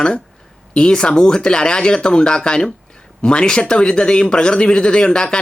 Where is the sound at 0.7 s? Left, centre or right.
Centre.